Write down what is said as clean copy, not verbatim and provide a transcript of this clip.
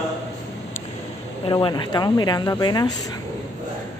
Pero bueno, estamos mirando apenas.